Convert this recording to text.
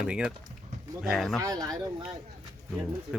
ถึงจะแพงเนาะ หลายดอกไม้ ขึ้น